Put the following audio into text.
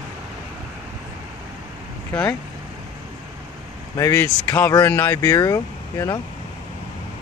Okay. Maybe it's covering Nibiru, you know?